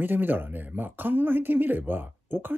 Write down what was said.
見てみたらね、まあ考えてみれば、お金